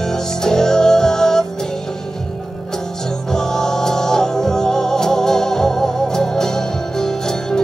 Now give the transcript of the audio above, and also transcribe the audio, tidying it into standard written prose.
Still love me tomorrow?